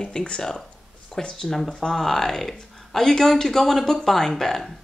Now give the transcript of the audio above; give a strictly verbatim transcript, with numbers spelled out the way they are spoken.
I think so. Question number five. Are you going to go on a book buying ban?